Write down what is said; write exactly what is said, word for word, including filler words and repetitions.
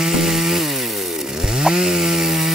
(no speech)